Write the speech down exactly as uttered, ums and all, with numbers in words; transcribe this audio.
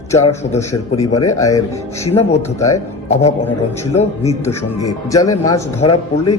চার সদস্যের পরিবারে আয়ের সীমাবদ্ধতায় অভাব অনটন ছিল নিত্যসঙ্গী। জালে মাছ ধরা পড়লেই।